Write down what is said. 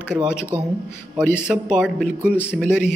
करवा चुका हूँ और ये सब पार्ट बिल्कुल सिमिलर ही।